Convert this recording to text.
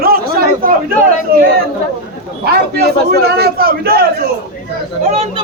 लोकशाहीचा विजय असो, भारतीय संविधानाचा विजय असो.